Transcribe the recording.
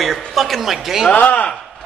You're fucking my game up.